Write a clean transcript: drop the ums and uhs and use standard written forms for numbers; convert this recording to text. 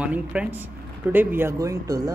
Morning friends, today we are going to learn.